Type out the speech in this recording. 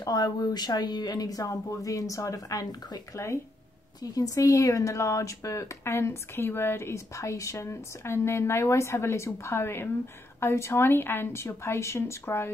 I will show you an example of the inside of Ant quickly. So you can see here in the large book, Ant's keyword is patience, and then they always have a little poem. Oh tiny ant, your patience grows.